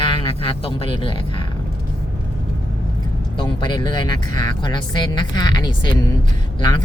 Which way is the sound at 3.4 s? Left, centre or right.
Centre.